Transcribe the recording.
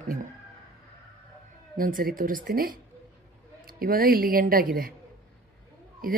ನೀವು ಇನ್ನೊಂದ್ಸರಿ ತೋರಿಸ್ತೀನಿ. ಇವಾಗ ಇಲ್ಲಿ ಎಂಡಾಗಿದೆ.